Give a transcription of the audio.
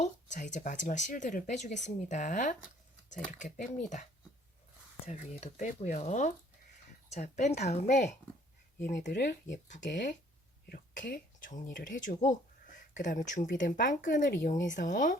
자, 이제 마지막 실들을 빼주겠습니다. 자, 이렇게 뺍니다. 자, 위에도 빼고요. 자, 뺀 다음에 얘네들을 예쁘게 이렇게 정리를 해주고, 그 다음에 준비된 빵끈을 이용해서